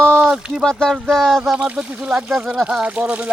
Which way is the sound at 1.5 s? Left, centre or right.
Centre.